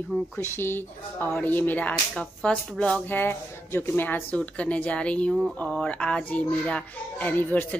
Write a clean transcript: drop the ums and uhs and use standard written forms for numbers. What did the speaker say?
हूँ खुशी और ये मेरा आज का फर्स्ट ब्लॉग है जो कि मैं आज शूट करने जा रही हूँ। और आज ये मेरा एनिवर्सरी।